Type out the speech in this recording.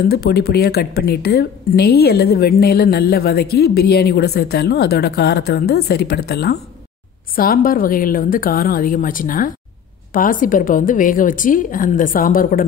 வந்து பொடி பொடியாக கட் பண்ணிவிட்டு நெய் அல்லது வெண்ணெயில் நல்லா வதக்கி பிரியாணி கூட சேர்த்தாலும் அதோட காரத்தை வந்து சரிப்படுத்தலாம். சாம்பார் வகைகளில் வந்து காரம் அதிகமாச்சுன்னா பாசிப்பருப்பை வந்து வேக வச்சு அந்த சாம்பார் கூட.